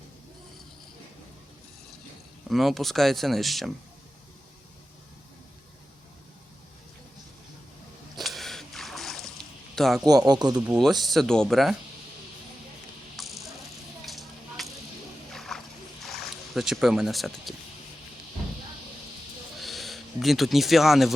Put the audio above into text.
Воно опускається нижче. Так, о, око добулось, це добре. Зачепив мене все-таки. Блін, тут ніфіга не